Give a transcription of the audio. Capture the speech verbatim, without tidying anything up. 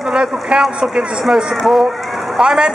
The local council gives us no support. I'm